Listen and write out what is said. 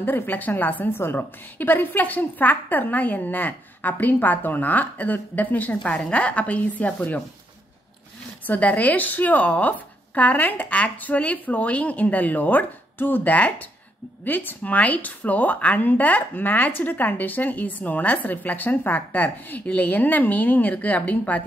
வந்து ரிஃப்ளெக்ஷன் லாஸ்ன்னு சொல்கிறோம். இப்போ ரிஃப்ளெக்ஷன் ஃபேக்டர்னா என்ன அப்படின்னு பார்த்தோம்னா, இது டெஃபினிஷன் பாருங்க, அப்போ ஈஸியாக புரியும். So the ratio of current actually flowing in the load to that which might flow under matched condition is known as reflection factor. இதில் என்ன மீனிங் இருக்குது அப்படின்னு பார்த்தீங்கன்னா,